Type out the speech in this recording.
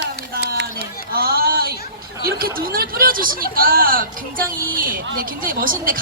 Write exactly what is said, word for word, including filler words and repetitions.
감사합니다. 네. 아, 이렇게 눈을 뿌려주시니까 굉장히, 네, 굉장히 멋있는데.